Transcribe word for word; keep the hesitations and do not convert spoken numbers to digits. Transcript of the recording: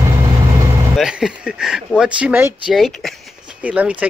What'd you make, Jake? Let me take.